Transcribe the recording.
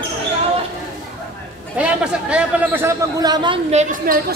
Kaya pala masarap ang gulaman, mekos-mekos.